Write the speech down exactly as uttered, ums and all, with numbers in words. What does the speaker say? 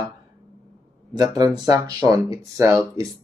The transaction itself is.